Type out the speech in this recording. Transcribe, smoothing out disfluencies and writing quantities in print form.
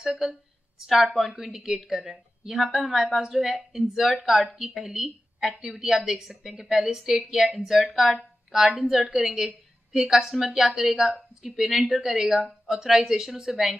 Circle start point को indicate कर रहा है। यहाँ पर हमारे पास जो है इंसर्ट कार्ड की पहली एक्टिविटी आप देख सकते हैं कि पहले स्टेट किया insert card, card insert करेंगे, फिर कस्टमर क्या करेगा, उसकी पिन एंटर करेगा, ऑथराइजेशन उसे बैंक।